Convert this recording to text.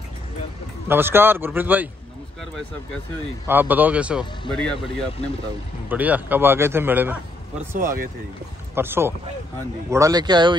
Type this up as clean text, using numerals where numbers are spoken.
नमस्कार गुरप्रीत भाई। नमस्कार भाई साहब, कैसे हो जी? आप बताओ कैसे हो? बढ़िया बढ़िया, आपने बताओ। बढ़िया। कब आ गए थे मेले में? परसों आ गए थे जी। परसों? हाँ जी। घोड़ा लेके आए हो?